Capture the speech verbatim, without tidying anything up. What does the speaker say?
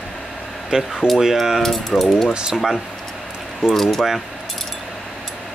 Cái khui uh, rượu champagne, khui rượu vang.